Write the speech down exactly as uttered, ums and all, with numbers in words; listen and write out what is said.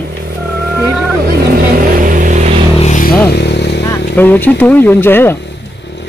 À, rồi chỉ túi dùng chế à.